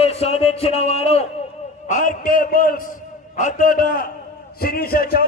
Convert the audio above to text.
సాధించిన వారు RK bulls Attota Sirisha.